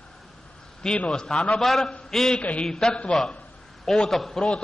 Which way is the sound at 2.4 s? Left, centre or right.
Left.